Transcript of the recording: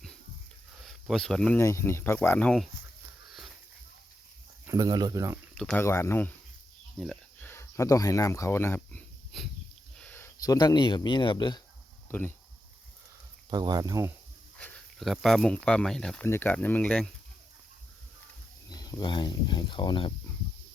เพราะสวนมันใหญ่นี่ผักหวานเฮา เบิ่งเอาโลดพี่น้องตัวผักหวานเฮา นี่แหละ เฮาต้องให้น้ำเขานะครับ ส่วนทางนี้ก็มีนะครับเด้อตัวนี้ ผักหวานเฮา แล้วก็ป่ามงป่าไม้นะครับบรรยากาศยามแลงๆ ก็ให้เขานะครับ